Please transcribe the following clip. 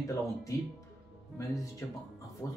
La un tip, mi-a zis, zice, bă, am fost